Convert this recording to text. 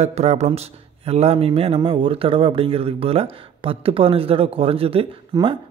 Problems எல்லாமே நம்ம ஒரு தடவை அப்படிங்கிறதுக்கு பதிலாக 10-15 தடவை குறைஞ்சது நம்ம.